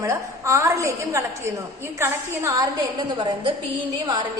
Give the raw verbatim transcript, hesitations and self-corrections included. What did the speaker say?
നമ്മൾ ആറിലേക്കും കണക്ട് ചെയ്യുന്നു. ഈ കണക്ട് ചെയ്യുന്ന ആറിന്റെ എൻഡ് എന്ന് പറയുന്നത് പിന്റെയും ആറിന്റെയും.